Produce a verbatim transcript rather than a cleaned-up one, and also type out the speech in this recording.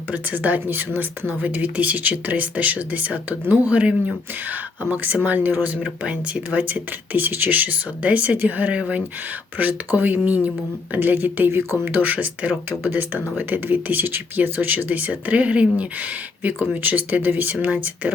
Працездатність у нас становить дві тисячі триста шістдесят одну гривню, а максимальний розмір пенсії двадцять три тисячі шістсот десять гривень. Прожитковий мінімум для дітей віком до шести років буде становити дві тисячі п'ятсот шістдесят три гривні, віком від шести до вісімнадцяти.